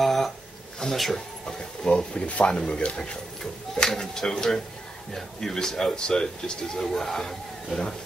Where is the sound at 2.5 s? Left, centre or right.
Left.